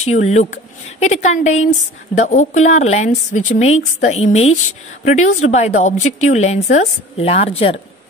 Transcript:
You look. It contains the ocular lens which makes the image produced by the objective lenses larger.